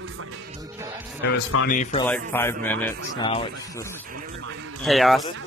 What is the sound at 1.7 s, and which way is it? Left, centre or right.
Speech, left.